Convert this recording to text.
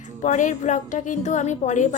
পরের ব্লগটা কিন্তু আমি পরের।